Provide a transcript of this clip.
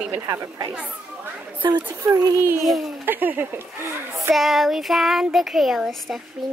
Even have a price. So it's free. Yeah. So we found the Crayola stuff we